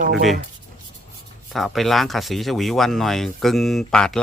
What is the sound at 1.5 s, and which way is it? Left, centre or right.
Speech, centre.